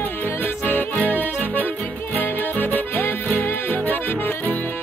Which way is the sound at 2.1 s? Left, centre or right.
Left.